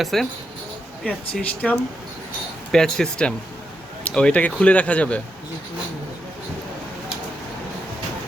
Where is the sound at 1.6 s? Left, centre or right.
Centre.